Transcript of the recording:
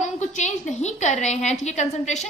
उनको चेंज नहीं कर रहे हैं, ठीक है, कंसंट्रेशन।